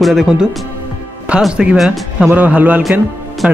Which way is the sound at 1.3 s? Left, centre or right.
Centre.